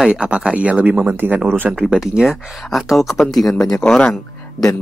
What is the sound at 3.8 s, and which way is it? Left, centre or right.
Speech, centre.